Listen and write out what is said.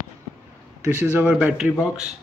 This is our battery box.